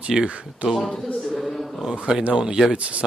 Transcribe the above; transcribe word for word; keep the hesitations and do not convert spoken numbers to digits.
Их, то Харинам, он явится сам.